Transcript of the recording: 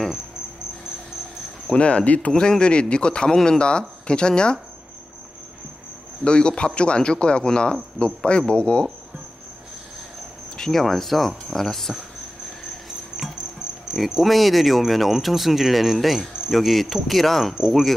고나야, 네 동생들이 네 거 다 먹는다. 괜찮냐? 너 이거 밥 주고 안 줄 거야, 고나. 너 빨리 먹어. 신경 안 써? 알았어. 이 꼬맹이들이 오면 엄청 승질 내는데 여기 토끼랑 오골계.